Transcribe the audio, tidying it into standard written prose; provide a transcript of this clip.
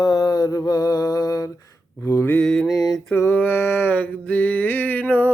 বারবার, ভুলিনি তো একদিন।